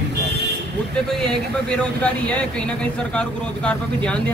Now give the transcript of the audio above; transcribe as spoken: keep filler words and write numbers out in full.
मुद्दे तो ये है कि भाई बेरोजगारी है, कहीं ना कहीं सरकार को रोजगार पर भी ध्यान देना।